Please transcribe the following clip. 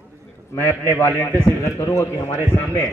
मैं अपने वॉलंटियर से निवेदन करूंगा कि हमारे सामने।